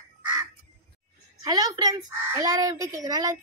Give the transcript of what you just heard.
Hello friends, எல்லாரும் எப்படி இருக்கீங்க? நல்லா.